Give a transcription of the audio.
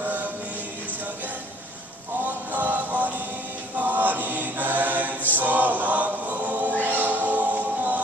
Meet again on the bonny, bonny banks o' Loch Lomond.